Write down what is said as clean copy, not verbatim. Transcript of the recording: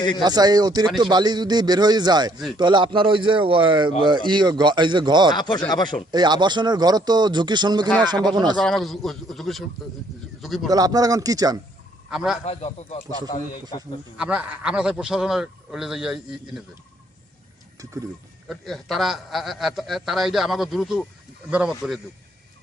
আচ্ছা, এই অতিরিক্ত বালি যদি বের হয়ে যায় তাহলে আপনার ওই যে এই যে ঘর, আবাসন, এই আবাসনের ঘর তো ঝুঁকির সম্মুখীন হওয়ার সম্ভাবনা আছে। আমাকে ঝুঁকিপূর্ণ। তাহলে আপনারা এখন কি চান? আমরা চাই প্রশাসনের হলে যে এনেছে। ঠিক করে দিন। তারা এটা আমাকে দ্রুত মেরামত করে দেব।